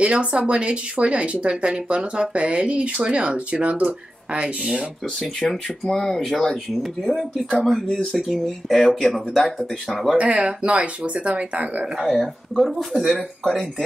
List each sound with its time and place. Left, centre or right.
0.0 s speech: right
5.9 s speech: centre
10.1 s speech: right
12.1 s speech: centre